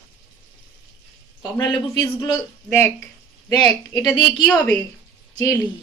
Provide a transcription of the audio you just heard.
কমলা লেবু পিসগুলো দেখ দেখ, এটা দিয়ে কি হবে? জেলি।